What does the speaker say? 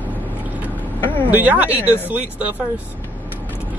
Oh, Do y'all eat the sweet stuff first?